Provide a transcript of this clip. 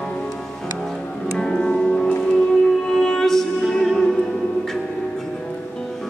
Music.